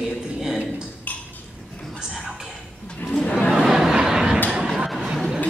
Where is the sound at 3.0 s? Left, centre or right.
Centre.